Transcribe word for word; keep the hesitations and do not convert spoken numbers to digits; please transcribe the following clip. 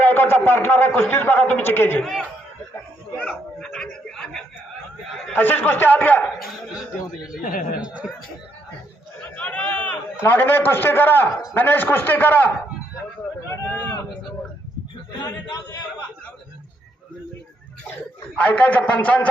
गायकवाडचा partner आहे. कुस्तीच बघा तुम्ही चिकेची. अशीच कुस्ती आत घ्या. नागने कुस्ती करा, गणेश कुस्ती करा. ऐकायचं पंचांचं.